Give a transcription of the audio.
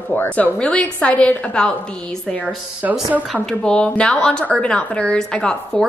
So really excited about these. They are so, so comfortable. Now onto Urban Outfitters. I got 4